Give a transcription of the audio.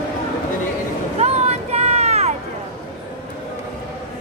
Go on, Dad!